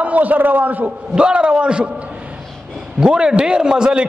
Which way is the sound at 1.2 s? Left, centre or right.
Centre.